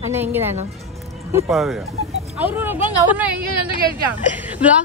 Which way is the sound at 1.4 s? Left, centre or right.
Centre.